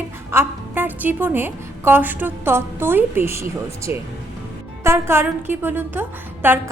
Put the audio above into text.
আপনার জীবনে কষ্ট ততই বেশি হচ্ছে। তার কারণ কি বলুন তো? তার